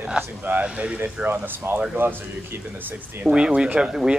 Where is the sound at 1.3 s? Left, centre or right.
Right.